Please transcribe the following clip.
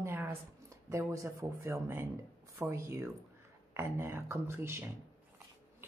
As there was a fulfillment for you and a completion.